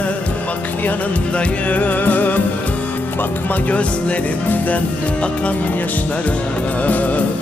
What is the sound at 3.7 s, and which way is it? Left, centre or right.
Music, left.